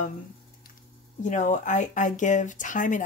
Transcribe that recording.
You know, I give time and